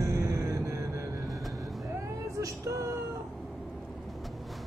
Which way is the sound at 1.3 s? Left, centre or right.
Centre.